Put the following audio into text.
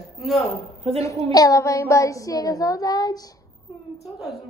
Não. Fazendo comida. Ela vai embora e chega a saudade. Saudade.